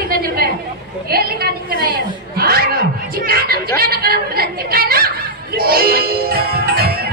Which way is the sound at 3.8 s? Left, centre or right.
Right.